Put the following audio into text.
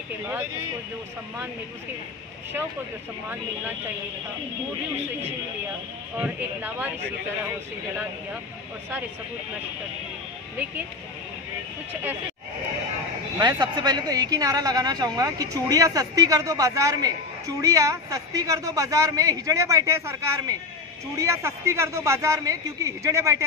के बाद उसको जो सम्मान मिल, उसके शव को जो सम्मान मिलना चाहिए था, वो भी उससे छीन लिया और एक लावारिस की तरह उसे जला दिया और सारे सबूत नष्ट कर दिए। लेकिन कुछ ऐसे मैं सबसे पहले तो एक ही नारा लगाना चाहूंगा कि चूड़ियां सस्ती कर दो बाजार में, चूड़ियां सस्ती कर दो बाजार में, हिजड़े बैठे सरकार में। चूड़ियां सस्ती कर दो बाजार में, क्योंकि हिजड़े बैठे।